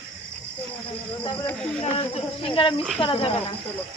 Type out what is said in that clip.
তারপরে সিঙ্গারা মিস করা যাবে না।